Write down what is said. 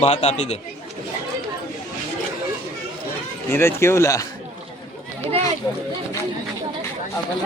ભાત આપી દે. નીરજ, કેવું લા?